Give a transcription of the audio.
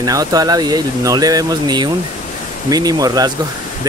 Toda la vida y no le vemos ni un mínimo rasgo.